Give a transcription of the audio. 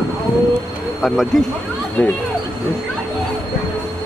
Einmal dich? Nee, dich nicht.